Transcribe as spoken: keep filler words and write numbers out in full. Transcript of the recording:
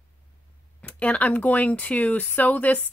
And I'm going to sew this